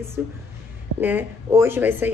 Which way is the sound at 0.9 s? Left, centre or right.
Right.